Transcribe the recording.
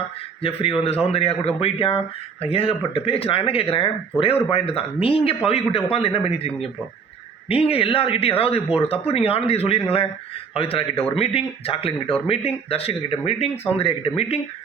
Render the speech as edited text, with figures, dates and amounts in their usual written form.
Jeffrey வந்து சௌந்தர்யா கூட போயிட்டான், ஏகப்பட்ட பேச்சு. நான் என்ன கேட்குறேன், ஒரே ஒரு பாயிண்ட் தான். நீங்கள் பவி கிட்ட உட்காந்து என்ன பண்ணிட்டு இருக்கீங்க இப்போ? நீங்கள் எல்லாருக்கிட்டையும், அதாவது இப்போ ஒரு தப்பு நீங்கள் ஆனந்தியை சொல்லிருங்களேன், பவித்ரா கிட்ட ஒரு மீட்டிங், ஜாக்லின் கிட்ட ஒரு மீட்டிங், தர்ஷிகா கிட்ட மீட்டிங், சௌந்தர்யா கிட்ட மீட்டிங்.